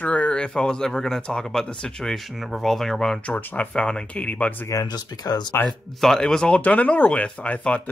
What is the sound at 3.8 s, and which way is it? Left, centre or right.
Speech, left.